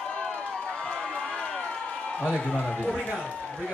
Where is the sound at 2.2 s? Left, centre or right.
Centre.